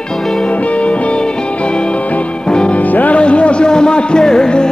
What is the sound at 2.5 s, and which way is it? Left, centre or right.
Music, left.